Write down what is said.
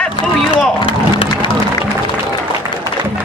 That's who you are.